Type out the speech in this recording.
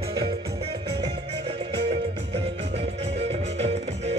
(no speech)